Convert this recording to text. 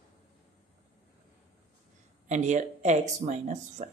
and here x minus 5.